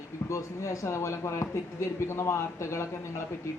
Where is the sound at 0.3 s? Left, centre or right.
Left.